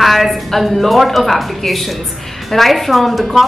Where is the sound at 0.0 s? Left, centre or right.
Centre.